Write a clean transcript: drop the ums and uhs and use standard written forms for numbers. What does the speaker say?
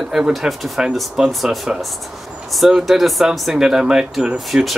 I would have to find a sponsor first. So that is something that I might do in the future.